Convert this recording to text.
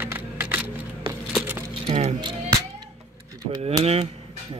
And you put it in there.